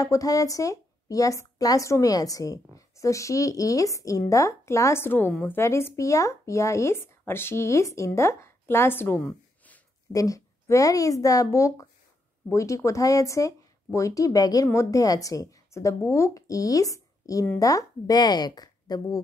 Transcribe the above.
কোথায় আছে? পিয়া ক্লাসরুমে আছে। So she is in the classroom. Where is Piya? Piya is or she is in the classroom. Then where is the book? বইটি কোথায় আছে? বইটি ব্যাগের মধ্যে আছে। So the book is in the bag. The book.